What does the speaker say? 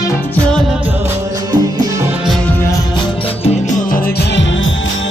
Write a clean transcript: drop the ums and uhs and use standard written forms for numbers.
चल गोरी ले जाबो तोके मोर गाँव।